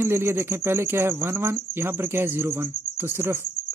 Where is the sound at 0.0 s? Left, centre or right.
Right.